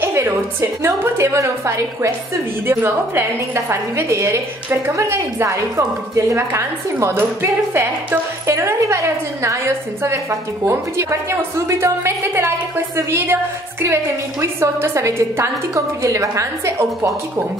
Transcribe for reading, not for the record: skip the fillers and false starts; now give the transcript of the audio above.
E veloce. Non potevo non fare questo video, un nuovo planning da farvi vedere per come organizzare i compiti delle vacanze in modo perfetto e non arrivare a gennaio senza aver fatto i compiti. Partiamo subito, mettete like a questo video, scrivetemi qui sotto se avete tanti compiti delle vacanze o pochi compiti.